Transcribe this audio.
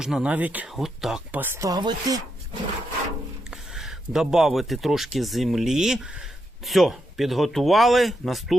Можна навіть отак поставити. Добавити трошки землі. Все, підготували. Наступне.